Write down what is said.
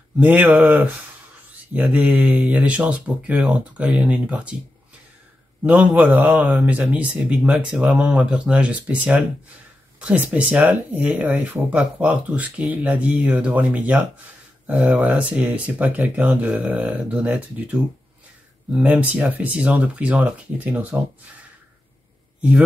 Mais il y a des chances pour que, en tout cas, il y en ait une partie. Donc voilà, mes amis, c'est Big Mac, c'est vraiment un personnage spécial, très spécial, et il faut pas croire tout ce qu'il a dit devant les médias. Voilà, c'est pas quelqu'un d'honnête du tout. Même s'il a fait 6 ans de prison alors qu'il était innocent. Il veut